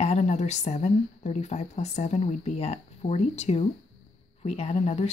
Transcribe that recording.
Add another 7, 35 plus 7, we'd be at 42. If we add another